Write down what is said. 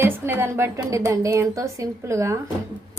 చేసుకునే దాన్ని బట్టి ఉండిద్దండి, ఎంతో సింపుల్గా.